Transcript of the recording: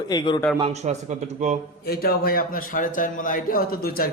এই গরুটার মাংস আছে কতটুকু? এইটাও ভাই আপনার 4.5 মণ আইডিয়া, হয়তো 2-4।